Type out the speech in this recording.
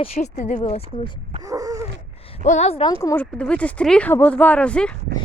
6 ти дивилась колись. Вона зранку може подивитись три або два рази.